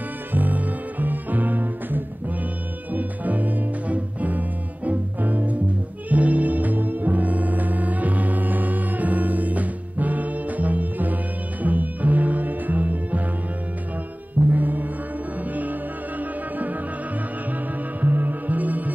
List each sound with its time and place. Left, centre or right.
0.3 s music: right
14.5 s music: right
16.2 s music: right
18.0 s music: right